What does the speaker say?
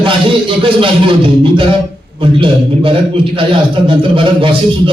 माझी एकच मागणी होती, मी त्याला म्हटलं, म्हणजे बऱ्याच गोष्टी काही असतात, नंतर बऱ्याच गॉसिप सुद्धा.